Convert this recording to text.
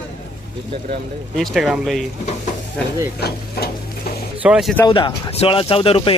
इंस्टाग्रामला. 1614, 1614 रुपये.